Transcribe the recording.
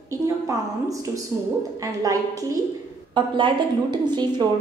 In your palms to smooth and lightly apply the gluten-free flour.